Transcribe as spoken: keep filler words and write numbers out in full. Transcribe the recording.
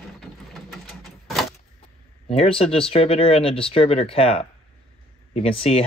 And here's the distributor and the distributor cap. You can see